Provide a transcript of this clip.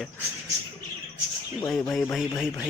भाई, भाई, भाई, भाई, भाई।